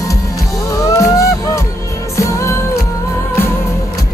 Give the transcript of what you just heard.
Oceans away.